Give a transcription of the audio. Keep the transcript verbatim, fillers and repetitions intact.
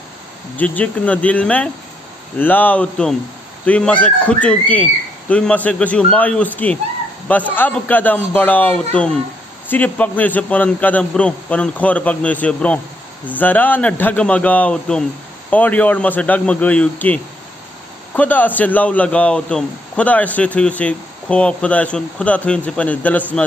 झिझक न दिल में लाओ तुम, तुम मसा खुचो की, तुम मसा गसियो मायूस की, बस अब कदम बढ़ाओ तुम, सिर्फ पकनٲیِو पनुन कदम ब्रों, पनुन खोर पकनٲیِو ब्रों। जरा न डगमगाओ तुम, और your मसा डगमगٲیِو की, खुदा से लव लगाओ तुम, खुदा सۭتۍ थٲیِو سُہ خوف خۄداے سُنٛد، خۄدا تھٲیِن سُہ پنٛنِس دِلس منٛز۔